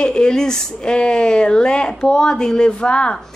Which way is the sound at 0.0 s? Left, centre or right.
Centre.